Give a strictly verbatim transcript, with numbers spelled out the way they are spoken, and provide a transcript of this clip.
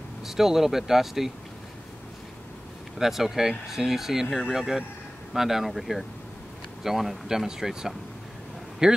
It's still a little bit dusty, but that's okay. So you see in here real good? Come on down over here, because I want to demonstrate something. Here's